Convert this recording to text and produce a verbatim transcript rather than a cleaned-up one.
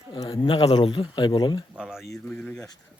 Ee, Ne kadar oldu kaybolalı? Vallahi yirmi günü geçti.